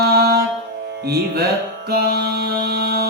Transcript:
இவக்கா.